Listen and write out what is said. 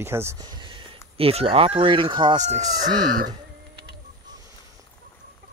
Because if your operating costs exceed